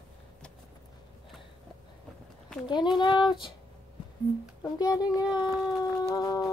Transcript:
I'm getting out. I'm getting out.